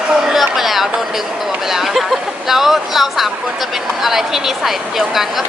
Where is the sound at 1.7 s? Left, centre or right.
Centre.